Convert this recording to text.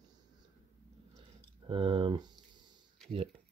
Yeah.